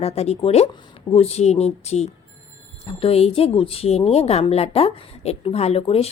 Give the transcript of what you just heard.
তাড়াতাড়ি করে গুছিয়ে নিচ্ছি। তো এই যে গুছিয়ে নিয়ে গামলাটা একটু ভালো করে।